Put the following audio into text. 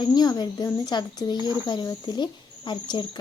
അരിഞ്ഞു അവരുത്, ഒന്ന് ചതച്ചത് ഈ ഒരു പരുവത്തിൽ അരച്ചെടുക്കണം.